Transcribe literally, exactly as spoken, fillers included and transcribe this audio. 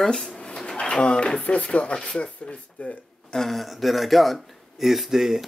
Uh, the first accessories that, uh, that I got is the